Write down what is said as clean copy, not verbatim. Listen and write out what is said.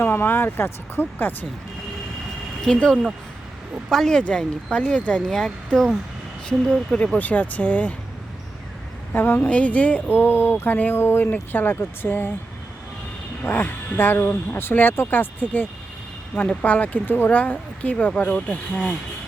আমার কাছে, খুব কাছে, কিন্তু পালিয়ে যায়নি, পালিয়ে যায়নি, একদম সুন্দর করে বসে আছে। এবং এই যে ও ওখানে ও এনে খেলা করছে, বাহ দারুণ। আসলে এত কাছ থেকে মানে পালা, কিন্তু ওরা কি ব্যাপার ওটা, হ্যাঁ।